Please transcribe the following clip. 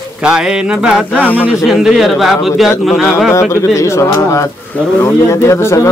कायेन वाचा मनसेन्द्रियर्वा बुद्ध्यात्मना वा प्रकृते स्वभावात् करोमि यद्यत्।